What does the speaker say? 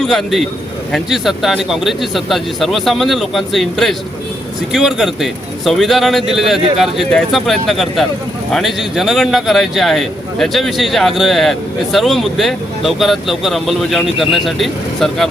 गांधी यांची सत्ता आणि काँग्रेसची सत्ता जी सर्वसामान्य लोकांचे इंटरेस्ट सिक्युअर करते, संविधानाने दिलेले अधिकार जे द्यायचा प्रयत्न करतात आणि जी जनगणना करायची आहे त्याच्याविषयी जे आग्रह आहेत, हे सर्व मुद्दे लवकरात लवकर अंमलबजावणी करण्यासाठी सरकार.